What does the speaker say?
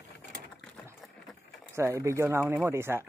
Sa i-video na nimo di sa.